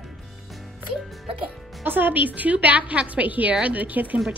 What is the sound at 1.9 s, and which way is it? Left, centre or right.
Speech, right.